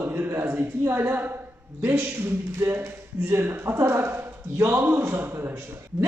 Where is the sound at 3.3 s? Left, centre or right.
Right.